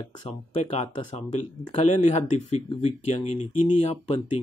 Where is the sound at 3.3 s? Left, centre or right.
Left.